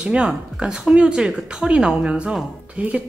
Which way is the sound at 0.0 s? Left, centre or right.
Centre.